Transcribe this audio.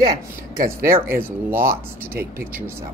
Because there is lots to take pictures of.